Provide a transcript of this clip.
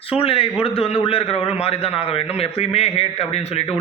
சூழ்நிலையை பொறுத்து வந்து உள்ளே இருக்கிறவர்கள் மாறி தான் ஆக வேண்டும். எப்பயுமே ஹேட் அப்படின்னு சொல்லிட்டு.